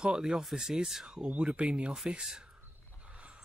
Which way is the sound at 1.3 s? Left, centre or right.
Right.